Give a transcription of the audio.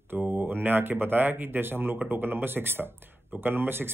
तो उनने आके बताया कि जैसे हम लोग का टोकन नंबर 6 था, टोकन नंबर 6।